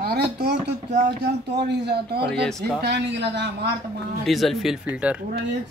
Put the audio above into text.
अरे तोड़ तो चल तोड़ ही तोड़। और ये इसका diesel fuel filter.